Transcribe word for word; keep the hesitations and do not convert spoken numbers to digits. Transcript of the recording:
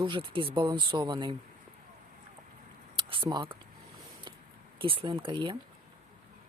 Дуже такий збалансований смак. Кислинка є.